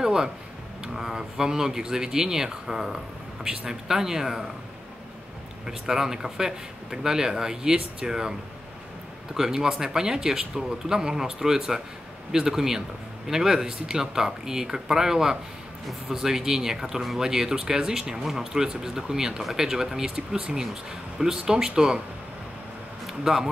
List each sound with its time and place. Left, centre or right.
0.0 s a sound: centre
0.8 s speech: centre
5.7 s speech: centre
23.0 s speech: centre